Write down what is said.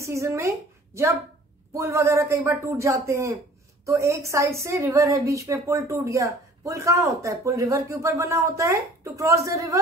Season में जब पुल वगैरह कई बार टूट जाते हैं, तो एक साइड से रिवर है, बीच में पुल टूट गया। पुल कहाँ होता है? पुल रिवर के ऊपर बना होता है। To cross the river.